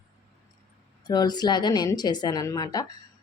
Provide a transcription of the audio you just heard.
Roles లాగా నేను చేశాను అనమాట.